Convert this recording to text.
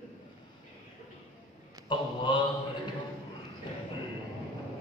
الله أكبر.